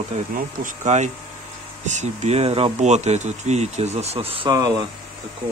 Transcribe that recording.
Ну, пускай себе работает. Вот видите, засосало.